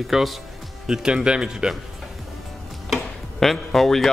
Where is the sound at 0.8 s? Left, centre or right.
Centre.